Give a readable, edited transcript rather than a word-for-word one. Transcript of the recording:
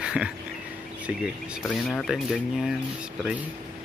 Sige, spray natin, ganyan, spray.